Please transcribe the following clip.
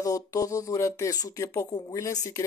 Todo durante su tiempo con Williams y